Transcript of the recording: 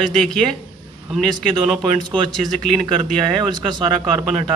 देखिए हमने इसके दोनों पॉइंट्स को अच्छे से क्लीन कर दिया है और इसका सारा कार्बन हटा।